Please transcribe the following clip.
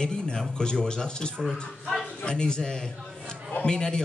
Eddie now, because he always asks us for it. And he's, me and Eddie.